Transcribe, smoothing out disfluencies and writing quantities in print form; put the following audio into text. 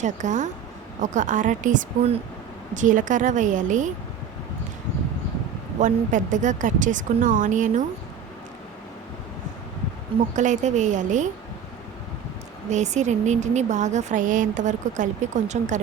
ఒక అర tea spoon జీలకర్ర వేయాలి. 1 పెద్దగా కట్ చేసుకున్న ఆనియను ముక్కలైతే వేయాలి. వేసి రెండింటిని బాగా ఫ్రై అయ్యేంత వరకు కలిపి కొంచెం.